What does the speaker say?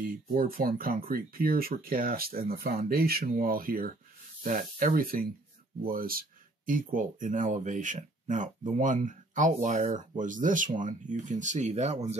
The board form concrete piers were cast and the foundation wall here, that everything was equal in elevation. Now, the one outlier was this one. You can see that one's